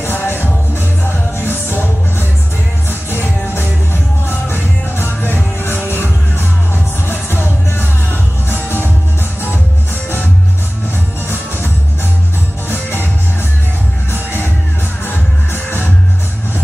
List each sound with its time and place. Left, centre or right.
0.0 s music: left
12.6 s music: left
15.0 s music: left